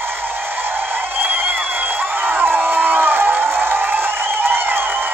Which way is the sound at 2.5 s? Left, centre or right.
Right.